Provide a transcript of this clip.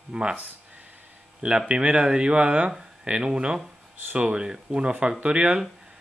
Más la primera derivada en 1 sobre 1 factorial.